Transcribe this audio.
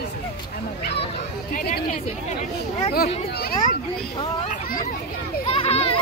কি খাইতে মন।